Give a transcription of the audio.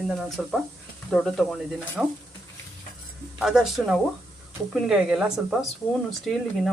ನಾನು ಸ್ವಲ್ಪ ದೊಡ್ಡ ತೊಗೊಂಡಿದ್ದೀನಿ ನಾನು. ಆದಷ್ಟು ನಾವು ಉಪ್ಪಿನಕಾಯಿಗೆಲ್ಲ ಸ್ವಲ್ಪ ಸ್ಪೂನು ಸ್ಟೀಲ್ಗಿನ್ನ.